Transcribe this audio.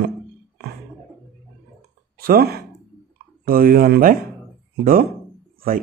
So do v1 by do y.